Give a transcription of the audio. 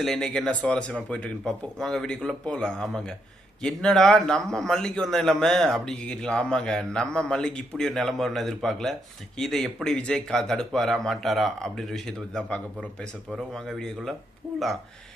இன்னைக்கு என்ன சுவாரஸ்யமாக போயிட்டு இருக்குன்னு பார்ப்போம். வாங்க வீடியோக்குள்ளே போகலாம். ஆமாங்க, என்னடா நம்ம மல்லிக்கு வந்த நிலைமை அப்படின்னு கேட்குறீங்களா? ஆமாங்க, நம்ம மல்லிக்கு இப்படி ஒரு நிலைமை வரும்னு எதிர்பார்க்கல. இதை எப்படி விஜய் தடுப்பாரா மாட்டாரா அப்படின்ற விஷயத்தை பற்றி தான் பார்க்க போகிறோம், பேச போகிறோம். வாங்க வீடியோக்குள்ளே போகலாம்.